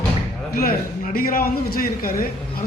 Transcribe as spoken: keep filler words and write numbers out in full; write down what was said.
இல்லை, நடிகராக வந்து விஜய் இருக்காரு.